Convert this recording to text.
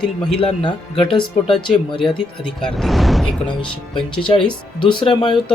महिलांना घटस्फोटाचे मर्यादित अधिकार दिले. 1945 दुसऱ्या महायुद्धात.